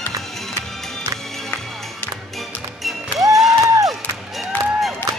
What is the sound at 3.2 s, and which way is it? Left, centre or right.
Music, right.